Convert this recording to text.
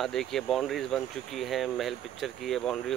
देखिए बाउंड्रीज बन चुकी हैं, महल पिक्चर की ये बाउंड्री।